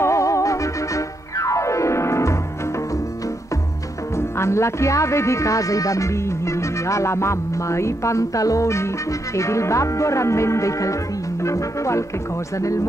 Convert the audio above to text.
Han la chiave di casa i bambini, alla mamma i pantaloni ed il babbo rammenda i calzini, qualche cosa nel mondo.